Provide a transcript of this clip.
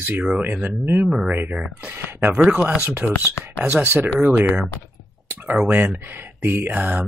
0 in the numerator. Now, vertical asymptotes, as I said earlier, are when the